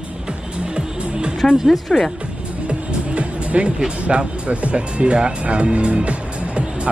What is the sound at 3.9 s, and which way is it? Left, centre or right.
Speech, right.